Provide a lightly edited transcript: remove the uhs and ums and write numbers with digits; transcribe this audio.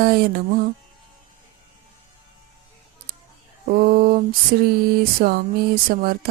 नमः. ओम श्री स्वामी समर्थ.